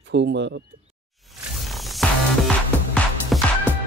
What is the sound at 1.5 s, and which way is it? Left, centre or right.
Music, centre.